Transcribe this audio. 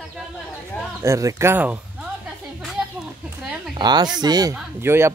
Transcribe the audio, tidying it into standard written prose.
El recao. No, que se enfríe porque créeme que Ah, sí. Yo ya.